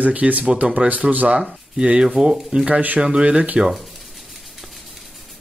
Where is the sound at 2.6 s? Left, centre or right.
Right.